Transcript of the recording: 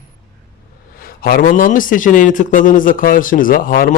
Harmanlanmış seçeneğini tıkladığınızda karşınıza harman